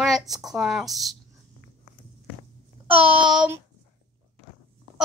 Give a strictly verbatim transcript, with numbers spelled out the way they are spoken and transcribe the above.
Science class. Um.